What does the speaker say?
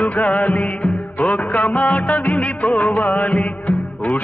గాలి ఒక్క మాట వినిపోవాలి.